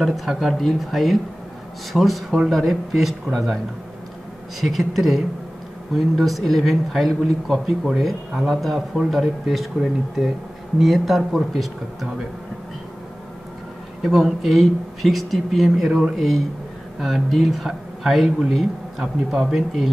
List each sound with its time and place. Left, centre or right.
0.1 s speech: centre
4.6 s speech: centre
14.0 s speech: centre